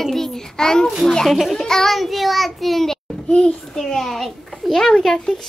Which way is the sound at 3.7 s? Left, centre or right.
Centre.